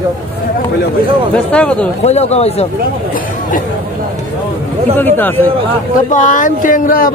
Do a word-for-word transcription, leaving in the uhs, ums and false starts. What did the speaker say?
বেচতে কত? কইলাও কামাইছ। কিতা কিতা আছে? বাইম, টেংরা।